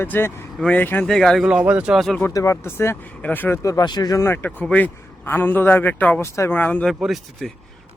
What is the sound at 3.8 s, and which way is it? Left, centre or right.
Speech, left.